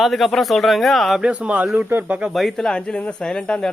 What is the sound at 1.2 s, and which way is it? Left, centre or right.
Speech, right.